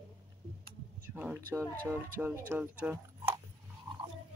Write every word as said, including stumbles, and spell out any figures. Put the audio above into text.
चल चल चल चल चल चल।